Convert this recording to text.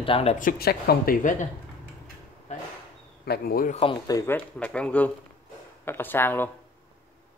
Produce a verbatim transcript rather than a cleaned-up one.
Trạng đẹp xuất sắc không tì vết nha. Đấy. Mặt mũi không một tì vết, mặt bám gương rất là sang luôn.